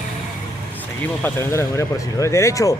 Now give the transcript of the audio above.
Seguimos patrullando la memoria por Siloé. ¡Derecho!